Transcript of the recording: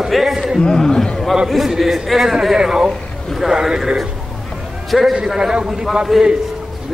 Zvese mabhizinesi ese andainawo ndikaregerera. Chechi ikada kundipa pay.